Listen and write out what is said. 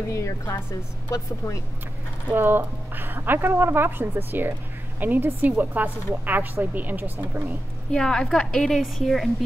Your classes. What's the point? Well, I've got a lot of options this year. I need to see what classes will actually be interesting for me. Yeah, I've got 8 A's here and B.